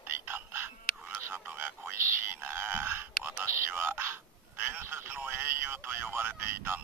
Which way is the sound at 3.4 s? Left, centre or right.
Right.